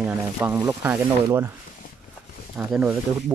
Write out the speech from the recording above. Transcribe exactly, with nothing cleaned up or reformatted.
Nhà này quăng một lúc hai cái nồi luôn. À, cái nồi với cái hút bụi.